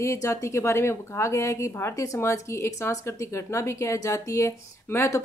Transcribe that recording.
जाति के बारे में कहा गया है कि भारतीय समाज की एक सांस्कृतिक घटना भी क्या है, जाति है। महत्व।